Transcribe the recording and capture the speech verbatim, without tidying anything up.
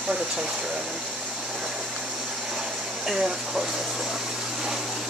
Or the toaster oven. And of course a fork.